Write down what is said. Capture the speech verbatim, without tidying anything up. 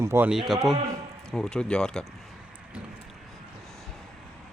มพรอีกครับผมโอ้สุดยอดครับ